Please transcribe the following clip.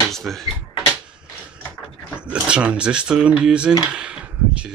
There's the transistor I'm using, which